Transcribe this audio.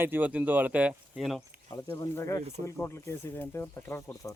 ಆಯ್ತು ಇವತ್ತಿಂದು ಅಳತೆ ಏನು? ಅಳತೆ ಬಂದಾಗ civil court case ಇದೆ ಅಂತ ಇವ್ರು ತಕರಾರು ಕೊಡ್ತಾರೆ.